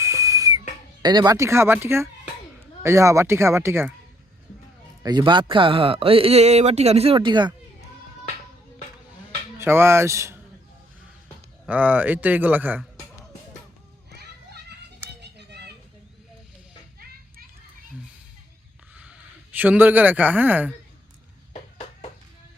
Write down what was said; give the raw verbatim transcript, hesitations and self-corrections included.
এই যে বাটি খা, বাটি খা, এই যে হ্যাঁ বাটি খা, বাটি খা, এই যে ভাত খা, হ্যাঁ ওই এই যে এই বাটি খা, নিচের বাটি খা, সাবাস। হ্যাঁ এই তো এইগুলা খা। সুন্দর করে খা, হ্যাঁ।